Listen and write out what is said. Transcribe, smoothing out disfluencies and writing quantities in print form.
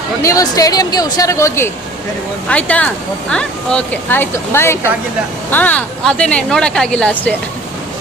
ನೀವು ಸ್ಟೇಡಿಯಂಗೆ ಹುಷಾರಾಗಿ ಹೋಗಿ, ಆಯ್ತಾ? ಹಾಂ, ಓಕೆ, ಆಯಿತು, ಬಾಯ್. ಹಾಂ, ಅದೇನೆ, ನೋಡೋಕ್ಕಾಗಿಲ್ಲ ಅಷ್ಟೇ.